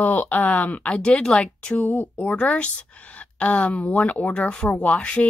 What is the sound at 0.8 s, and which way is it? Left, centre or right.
A woman's voice, left.